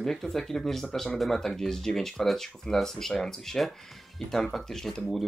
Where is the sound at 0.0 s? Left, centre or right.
Centre.